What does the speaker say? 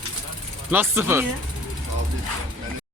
Nasıl sıfır?